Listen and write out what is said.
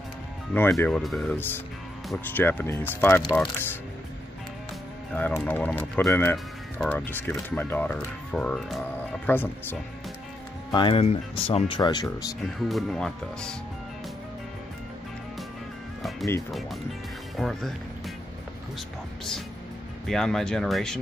No idea what it is. Looks Japanese. $5. I don't know what I'm going to put in it, or I'll just give it to my daughter for a present. So, finding some treasures, and who wouldn't want this? Me for one. Or the Goosebumps. Beyond my generation.